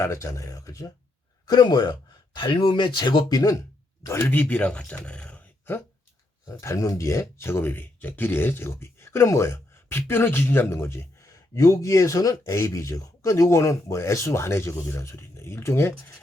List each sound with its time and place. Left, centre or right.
0.0 s speech: left
1.5 s speech: left
4.0 s speech: left
4.3 s speech: left
6.5 s speech: left